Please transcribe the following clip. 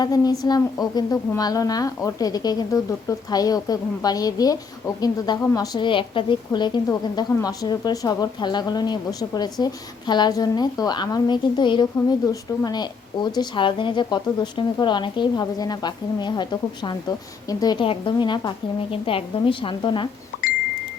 নিয়েছিলাম, ও কিন্তু ঘুমালো না। ওর টেডিকে কিন্তু দুধ টুধ খাইয়ে ওকে ঘুম পাড়িয়ে দিয়ে ও কিন্তু দেখো মশারির একটা দিক খুলে কিন্তু ও কিন্তু এখন মশারির উপরে সব ওর খেলনাগুলো নিয়ে বসে পড়েছে খেলার জন্যে। তো আমার মেয়ে কিন্তু এরকমই দুষ্টু, মানে ও যে সারাদিনে যে কত দুষ্টুমি করে অনেকেই ভাবে যে না পাখির মেয়ে হয়তো খুব শান্ত, কিন্তু এটা একদমই না। পাখির মেয়ে কিন্তু একদমই শান্ত না।